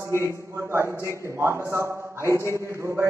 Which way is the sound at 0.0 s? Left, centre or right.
Right.